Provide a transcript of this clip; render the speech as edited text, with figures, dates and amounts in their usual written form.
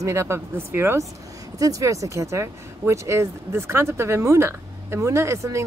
Made up of the Sefiros. It's in Sefiros HaKeter, which is this concept of Emuna. Emuna is something